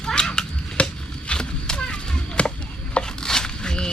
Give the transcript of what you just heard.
นี่